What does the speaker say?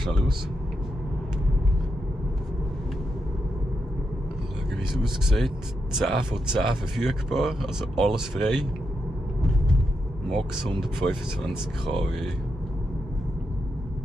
Schnell aus. Schauen, wie es aussieht. 10 von 10 verfügbar, also alles frei. Max 125 kW.